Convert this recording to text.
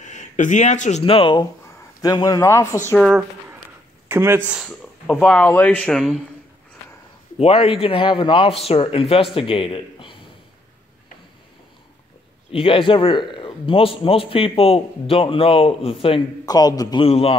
If the answer is no, then when an officer commits a violation, why are you going to have an officer investigate it? You guys ever, most people don't know the thing called the blue line.